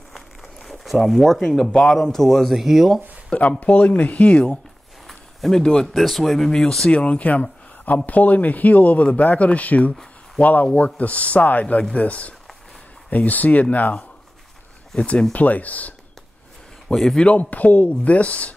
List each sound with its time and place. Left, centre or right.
0.1 s crumpling: centre
1.8 s speech: centre
2.6 s speech: centre
3.3 s speech: left
5.0 s a sound: centre
5.6 s speech: centre
5.9 s speech: centre
6.9 s speech: left
15.0 s speech: centre
15.3 s speech: left
16.9 s speech: centre
17.2 s speech: left